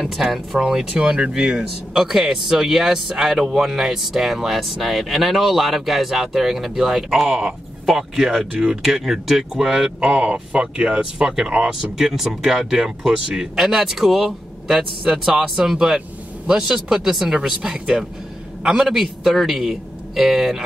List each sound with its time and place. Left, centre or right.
0.0 s a man's voice: centre
9.9 s speech: centre
17.6 s a man's voice: centre
18.9 s a man's voice: centre